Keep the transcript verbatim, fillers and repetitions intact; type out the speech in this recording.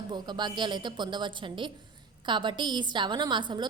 భోగభాగ్యాలు అయితే పొందవచ్చండి. కాబట్టి ఈ శ్రావణ మాసంలో.